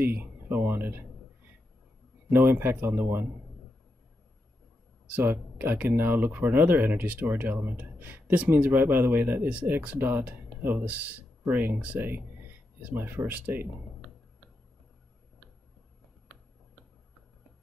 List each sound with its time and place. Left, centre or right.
0.0 s a sound: right
0.7 s speech: right
2.4 s speech: right
5.1 s speech: right